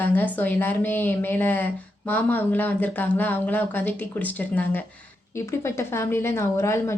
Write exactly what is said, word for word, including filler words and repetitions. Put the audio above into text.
So எல்லாருமே மேலே மாமா அவங்களாம் வந்திருக்காங்களா, அவங்களாம் உட்காந்து டீ குடிச்சிட்டு இருந்தாங்க. இப்படிப்பட்ட ஃபேமிலியில் நான் ஒரு ஆள் மட்டும்.